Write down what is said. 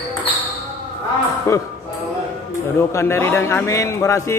Sodokan dari Deng Amin berhasil.